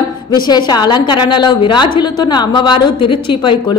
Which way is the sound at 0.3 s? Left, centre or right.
Centre.